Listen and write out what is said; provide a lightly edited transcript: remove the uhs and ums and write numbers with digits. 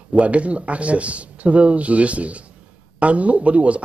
Were getting access to these things, and nobody was.